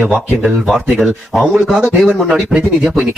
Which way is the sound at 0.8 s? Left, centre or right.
Centre.